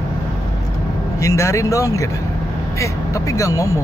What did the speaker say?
Hindarin dong gitu. Tapi gak ngomong.